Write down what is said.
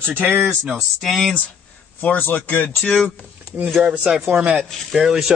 Or tears, no stains. Floors look good too. Even the driver's side floor mat barely shows.